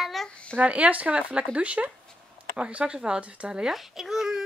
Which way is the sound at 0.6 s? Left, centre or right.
Right.